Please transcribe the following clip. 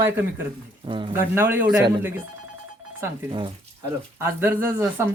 कमी करत नाही. घटनावळी एवढं आहे म्हणलं लगेच सांगते. हॅलो. आज दर जर.